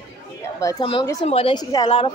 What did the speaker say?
Yeah, but come on, get some more. She got a lot of.